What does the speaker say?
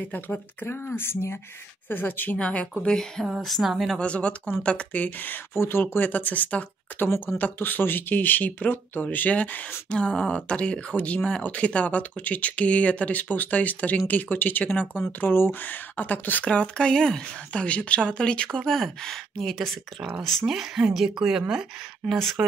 Takhle krásně se začíná jakoby s námi navazovat kontakty. V útulku je ta cesta k tomu kontaktu složitější, protože tady chodíme odchytávat kočičky, je tady spousta i stařinkých kočiček na kontrolu a tak to zkrátka je. Takže přátelíčkové, mějte se krásně, děkujeme, nashledanou.